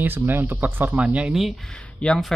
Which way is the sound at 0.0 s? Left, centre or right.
Right.